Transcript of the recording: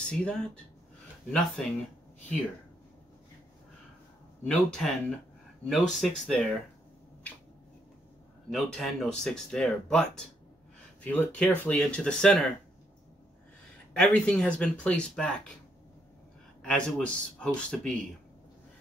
See that? Nothing here. No 10, no 6 there. No 10, no 6 there. But if you look carefully into the center, everything has been placed back as it was supposed to be.